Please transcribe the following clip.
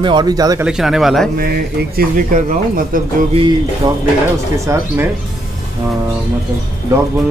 में और भी ज़्यादा कलेक्शन आने वाला है। मैं एक चीज़ भी कर रहा हूँ, मतलब जो भी डॉग ले रहा है उसके साथ मैं मतलब डॉग।